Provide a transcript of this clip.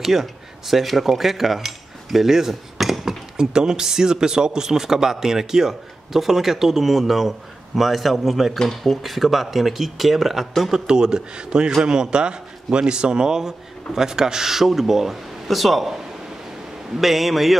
Aqui, ó, serve para qualquer carro, beleza? Então não precisa, o pessoal costuma ficar batendo aqui, ó. Não tô falando que é todo mundo não, mas tem alguns mecânicos pouco que fica batendo aqui e quebra a tampa toda. Então a gente vai montar guarnição nova, vai ficar show de bola. Pessoal, BM aí, ó.